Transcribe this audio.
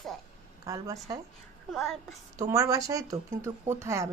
কার বাসায়? তোমার বাসায় তো, কিন্তু কোথায়? আমি।